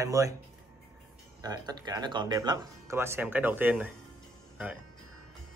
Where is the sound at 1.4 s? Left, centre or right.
Centre.